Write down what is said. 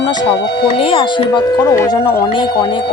তোমরা সকলেই আশীর্বাদ করো, ও যেন অনেক অনেক।